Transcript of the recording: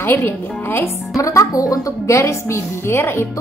air ya guys. Menurut aku untuk garis bibir itu